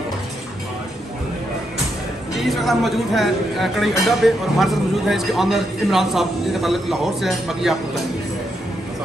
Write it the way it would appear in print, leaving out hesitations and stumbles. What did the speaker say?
जी, इस वक्त हम मौजूद हैं कढ़ाई अड्डा पे और हमारे साथ मौजूद हैं इसके ऑनर इमरान साहब, जिनका ताल्लुक लाहौर से है। बाकी आपको बताएंगे।